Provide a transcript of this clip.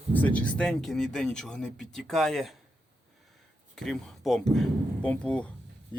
Все чистеньке, ніде нічого не підтікає, крім помпи. Помпу.